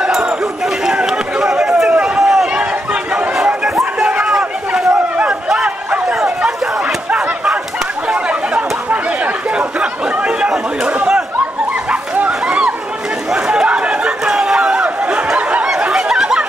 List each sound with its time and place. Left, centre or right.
0.0 s chatter: centre
1.9 s run: right
2.1 s run: centre
2.6 s a sound: centre
7.1 s a sound: right
8.1 s chatter: centre
11.9 s dog: centre
13.3 s chatter: centre
15.7 s a sound: centre